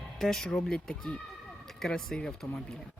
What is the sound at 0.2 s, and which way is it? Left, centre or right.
Speech, centre.